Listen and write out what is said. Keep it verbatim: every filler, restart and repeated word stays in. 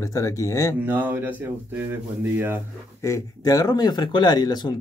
Estar aquí, ¿eh? No, gracias a ustedes, buen día. Eh, te agarró medio frescolari el asunto.